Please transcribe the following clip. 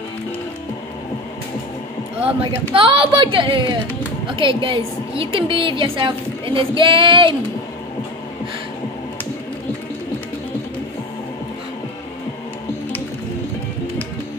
Oh my god. Oh my god. Okay, guys, you can believe yourself in this game.